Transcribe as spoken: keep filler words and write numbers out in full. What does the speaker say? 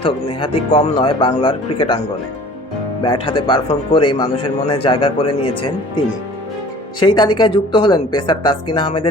নেহাতই কম নয় বাংলার ক্রিকেটাঙ্গনে। ব্যাট হাতে পারফর্ম করেই মানুষের মনে জায়গা করে নিয়েছেন তিনি। সেই তালিকায় যুক্ত হলেন পেসার তাসকিন আহমেদের।